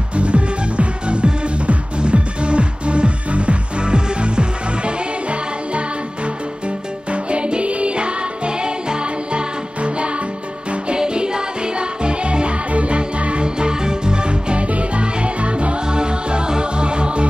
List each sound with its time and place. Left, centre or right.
0.1 s music: right
3.8 s music: right
7.1 s music: right
11.0 s music: right
13.6 s music: right